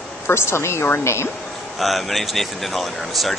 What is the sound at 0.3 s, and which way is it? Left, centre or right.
Speech, left.